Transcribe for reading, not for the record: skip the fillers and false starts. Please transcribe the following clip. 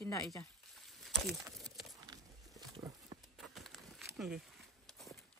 กินได้จ้ะ นี่ นี่ดิ